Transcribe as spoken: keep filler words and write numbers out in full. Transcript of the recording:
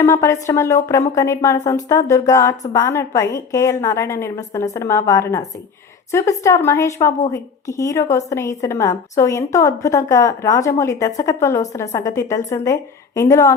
Cinema పరిశ్రమలో ప్రముఖ నిర్మాణ సంస్థ దుర్గా ఆర్ట్స్ బ్యానర్ పై కేఎల్ నారాయణ నిర్మిస్తున్న cinema Varanasi. Super star Mahesh Babu హీరోగా వస్తున్న ఈ సినిమా సో ఎంతో అద్భుతంగా రాజమౌళి దర్శకత్వంలో వస్తున్న సంగతి తెలిసిందే. ఇందులో.